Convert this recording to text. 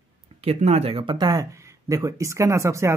कितना आ जाएगा पता है? देखो इसका ना सबसे।